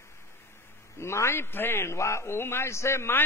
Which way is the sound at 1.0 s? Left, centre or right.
Left.